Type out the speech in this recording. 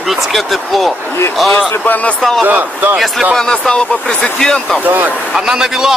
Людське тепло. Если бы она стала бы президентом, она навела.